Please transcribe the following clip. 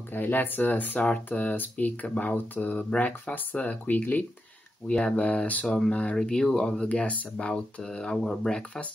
Okay, let's start speak about breakfast quickly. We have some review of guests about our breakfast.